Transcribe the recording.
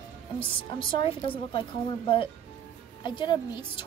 I'm sorry if it doesn't look like Homer, but I did a Meets.